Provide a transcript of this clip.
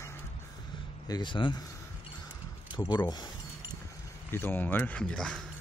여기서는 도보로 이동을 합니다.